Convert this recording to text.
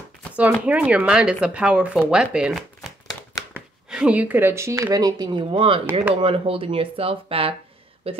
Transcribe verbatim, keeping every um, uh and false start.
So I'm hearing your mind is a powerful weapon. You could achieve anything you want. You're the one holding yourself back with